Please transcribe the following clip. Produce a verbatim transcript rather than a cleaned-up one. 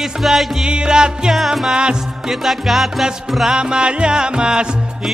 Στα γυρατιά μας και τα κάτασπρα μαλλιά μας.